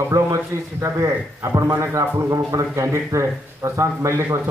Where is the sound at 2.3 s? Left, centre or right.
Right.